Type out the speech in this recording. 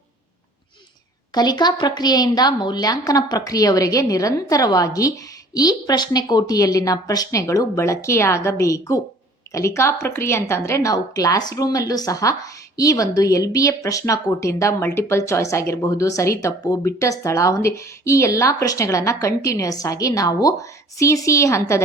ಕಲಿಕಾ ಪ್ರಕ್ರಿಯೆಯಿಂದ ಮೌಲ್ಯಾಂಕನ ಪ್ರಕ್ರಿಯೆಯವರೆಗೆ ನಿರಂತರವಾಗಿ ಈ ಪ್ರಶ್ನೆ ಕೋಟಿಯಲ್ಲಿನ ಪ್ರಶ್ನೆಗಳು ಬಳಕೆಯಾಗಬೇಕು. ಕಲಿಕಾ ಪ್ರಕ್ರಿಯೆ ಅಂತಂದರೆ ನಾವು ಕ್ಲಾಸ್ ರೂಮಲ್ಲೂ ಸಹ ಈ ಒಂದು LBA ಪ್ರಶ್ನಾ ಕೋಟಿಯಿಂದ ಮಲ್ಟಿಪಲ್ ಚಾಯ್ಸ್ ಆಗಿರಬಹುದು, ಸರಿ ತಪ್ಪು, ಬಿಟ್ಟ ಸ್ಥಳ, ಹೊಂದಿ, ಈ ಎಲ್ಲ ಪ್ರಶ್ನೆಗಳನ್ನು ಕಂಟಿನ್ಯೂಸ್ ಆಗಿ ನಾವು CC ಹಂತದಲ್ಲಿ.